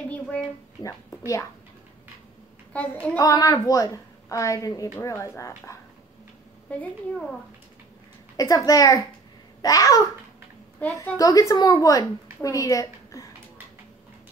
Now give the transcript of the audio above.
Be where? No. Yeah. Oh, I'm out of wood. I didn't even realize that. Where did you? It's up there. Ow! Go get some more wood. We need it.